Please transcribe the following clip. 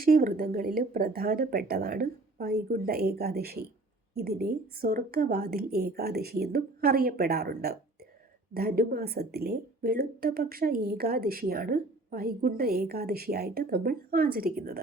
വ്രതങ്ങളിൽ പ്രധാനപ്പെട്ടതാണ് വൈകുണ്ഠ ഏകാദശി. ഇതിനെ സ്വർഗവാതിൽ ഏകാദശി എന്നും അറിയപ്പെടാറുണ്ട്. ധനുമാസത്തിലെ വെളുത്തപക്ഷ ഏകാദശിയാണ് വൈകുണ്ഠ ഏകാദശിയായിട്ട് നമ്മൾ ആചരിക്കുന്നത്.